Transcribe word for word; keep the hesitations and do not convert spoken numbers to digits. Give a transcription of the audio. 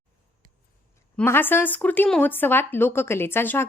महासंस्कृती महोत्सवात लोककलेचा जागर.